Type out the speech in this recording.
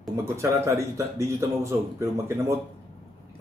Kung magkutsara ta, di ta mabusog, pero magkinamot.